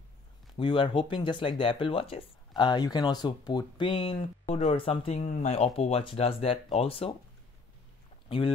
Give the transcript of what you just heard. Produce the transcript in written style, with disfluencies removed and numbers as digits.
We were hoping just like the Apple Watches. You can also put PIN code or something. My Oppo watch does that also. You will